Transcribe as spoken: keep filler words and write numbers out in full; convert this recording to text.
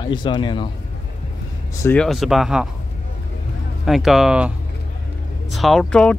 一十二年哦，十月二十八号，那个潮州。